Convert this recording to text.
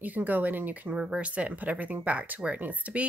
You can go in and you can reverse it and put everything back to where it needs to be.